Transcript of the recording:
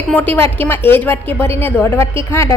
એક મોટી વાટકીમાં એ જ વાટકી ભરીને 1.5 વાટકી ખાંડ.